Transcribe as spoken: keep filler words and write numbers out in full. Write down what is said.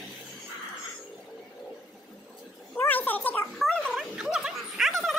No, I sir. Check.